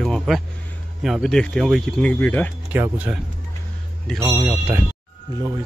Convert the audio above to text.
वहाँ पे। यहाँ पे देखते हैं भाई कितनी भीड़ है, क्या कुछ है, दिखाऊंगा आप तक। लो भाई।